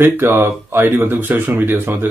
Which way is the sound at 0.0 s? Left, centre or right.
Right.